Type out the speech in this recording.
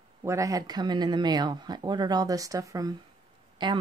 What I had coming in the mail. I ordered all this stuff from Amazon.